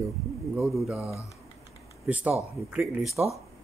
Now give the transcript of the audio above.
You go to the restore. You click restore.